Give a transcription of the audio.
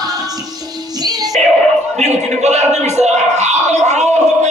నీకు తిని పదార్థం ఇస్తా.